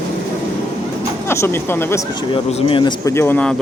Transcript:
А щоб ніхто не вискочив, я розумію, несподівано.